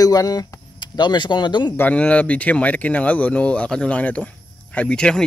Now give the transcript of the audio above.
Uan da·o mesokangna dong, banana bite mai dake nanga, uano aganjolangna dong. Hai bite.